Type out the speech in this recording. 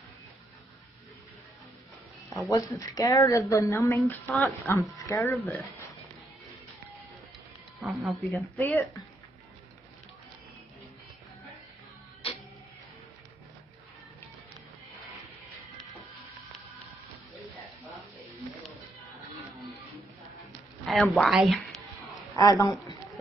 I wasn't scared of the numbing shots. I'm scared of this. I don't know if you can see it. And why I don't.